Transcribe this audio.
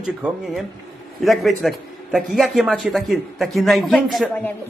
Koło mnie, nie? I tak wiecie, tak jakie macie takie największe.